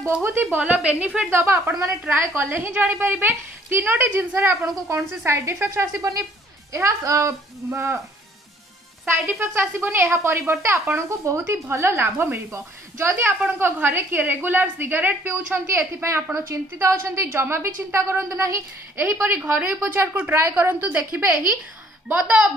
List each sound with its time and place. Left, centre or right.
0.2 s a woman's voice: right
1.3 s a woman's voice: right
9.0 s a woman's voice: right
13.5 s a woman's voice: right
19.5 s a woman's voice: centre
19.8 s a woman's voice: right